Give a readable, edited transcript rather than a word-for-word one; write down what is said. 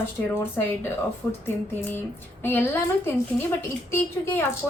ಅಷ್ಟೇ, road side food ತಿಂತೀನಿ, ಎಲ್ಲನೂ ತಿಂತೀನಿ. ಬಟ್ ಇತ್ತೀಚೆಗೆ ಯಾಕೋ.